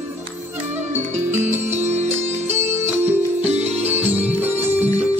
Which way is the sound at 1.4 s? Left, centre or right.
Right.